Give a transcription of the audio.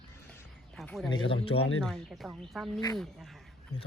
ถ้าผู้ใด อันนี้ก็ต้องจองนี่ หน่อยก็ต้องซ้ำนี่นะคะ